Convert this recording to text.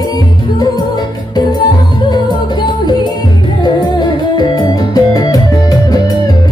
Diriku terlalu kau hina.